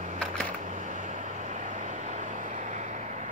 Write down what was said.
(no speech)